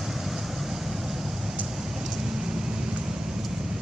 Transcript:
(no speech)